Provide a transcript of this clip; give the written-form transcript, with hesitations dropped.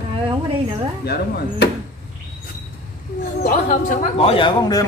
Không có đi nữa. Dạ đúng rồi. Bỏ hôm sợ mất. Bỏ vợ con đêm.